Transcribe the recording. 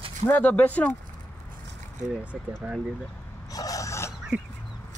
నువ్వే దొబ్బేసినావు.